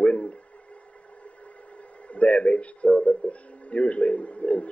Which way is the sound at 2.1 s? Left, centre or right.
Left.